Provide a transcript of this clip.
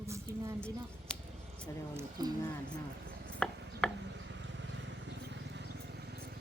ทีมงานดีเนาะ แสดงว่าทีมงานเฮา